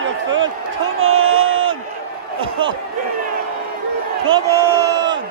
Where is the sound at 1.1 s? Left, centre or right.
Right.